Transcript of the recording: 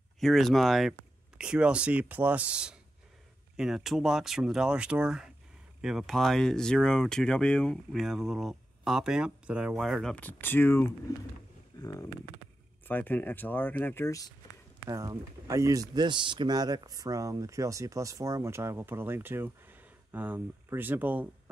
Here is my QLC Plus in a toolbox from the dollar store. We have a Pi Zero 2W. We have a little op amp that I wired up to two 5-pin XLR connectors. I used this schematic from the QLC Plus forum, which I will put a link to. Pretty simple.